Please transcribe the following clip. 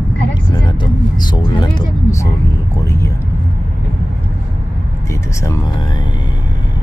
Ano na to? Seoul na to. Seoul, Korea. Dito sa may